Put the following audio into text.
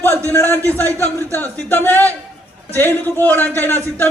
తినడానికి సైతం సిద్ధమే, జైలుకు పోవడానికైనా సిద్ధమే.